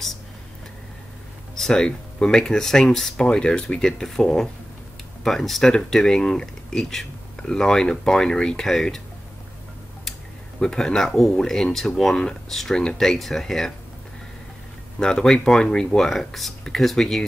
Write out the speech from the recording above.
So we're making the same spider as we did before, but instead of doing each line of binary code, we're putting that all into one string of data here. Now the way binary works, because we're